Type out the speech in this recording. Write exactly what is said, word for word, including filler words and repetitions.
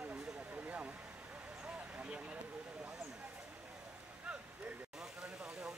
ඊට පස්සේ ගියාම මම යනවා කොහෙටද ගහගන්න. මොනවක් කරන්න එපා. හොඳේ.